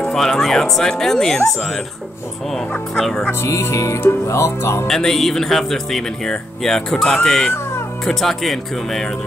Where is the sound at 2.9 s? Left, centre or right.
Centre.